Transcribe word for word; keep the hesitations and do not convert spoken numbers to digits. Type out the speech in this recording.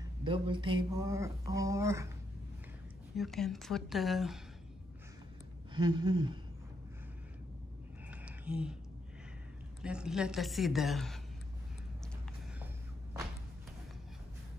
Double table, or you can put the mm-hmm. Let, let us see the.